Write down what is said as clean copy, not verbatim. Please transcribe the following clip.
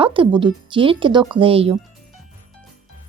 Будуть тільки до клею.